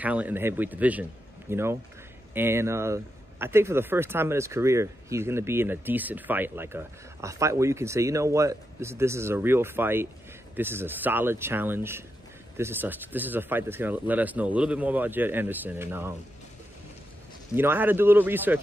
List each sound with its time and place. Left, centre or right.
0.0 s speech: centre
17.6 s speech: centre